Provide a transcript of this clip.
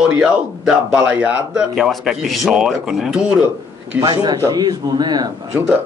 Memorial da Balaiada, que é o aspecto histórico, junta cultura, né? Que paisagismo, né? Junta.